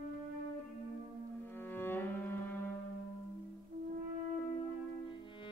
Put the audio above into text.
(no speech)